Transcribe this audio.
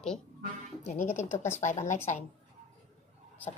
Then negative 2 plus 5, unlike sign.